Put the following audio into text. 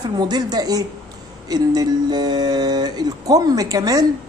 في الموديل ده إيه؟ ان الكم كمان.